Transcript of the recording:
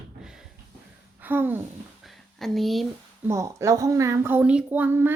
ห้อง อันนี้เหมาะแล้วห้องน้ำเขานี่กว้างมา